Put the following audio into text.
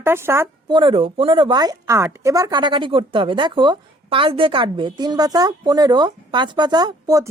8 আর 7 15, 15/8। এবার কাটাকাটি করতে হবে। দেখো 5 দিয়ে কাটবে, 3 পাঁচা 15, 5 পাঁচা 25।